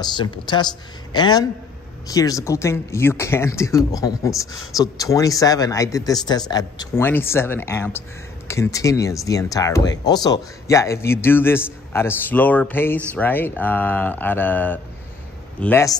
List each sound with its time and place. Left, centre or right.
0.0 s a man's voice: centre